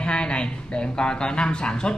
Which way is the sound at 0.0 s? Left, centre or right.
Left.